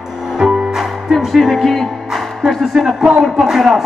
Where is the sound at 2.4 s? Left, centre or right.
Centre.